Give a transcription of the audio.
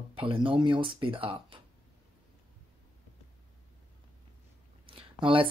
Polynomial speedup. Now let's